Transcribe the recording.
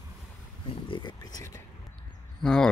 Mindig egy picit. Na, hol?